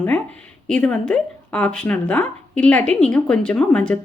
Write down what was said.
இது வந்து ஆப்ஷனல் தான். இல்லாட்டி நீங்கள் கொஞ்சமாக மஞ்சள்.